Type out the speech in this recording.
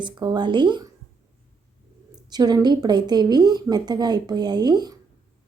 వేసుకోవాలి. చూడండి, ఇప్పుడైతే ఇవి మెత్తగా అయిపోయాయి.